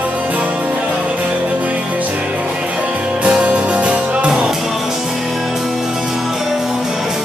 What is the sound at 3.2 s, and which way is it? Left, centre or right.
Music, right.